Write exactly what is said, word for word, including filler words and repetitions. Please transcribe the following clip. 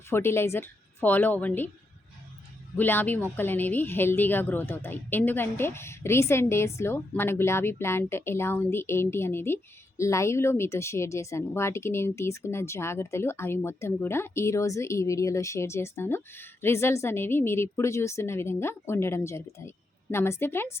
Fertiliser follow అవ్వండి. గులాబీ మొక్కలు అనేవి హెల్తీగా గ్రోత్ అవుతాయి. ఎందుకంటే రీసెంట్ డేస్లో మన గులాబీ ప్లాంట్ ఎలా ఉంది ఏంటి అనేది లైవ్లో మీతో షేర్ చేశాను. వాటికి నేను తీసుకున్న జాగ్రత్తలు అవి మొత్తం కూడా ఈరోజు ఈ వీడియోలో షేర్ చేస్తాను. రిజల్ట్స్ అనేవి మీరు ఇప్పుడు చూస్తున్న విధంగా ఉండడం జరుగుతాయి. నమస్తే ఫ్రెండ్స్.